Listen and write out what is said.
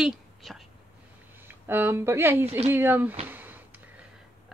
Shush. But yeah, he.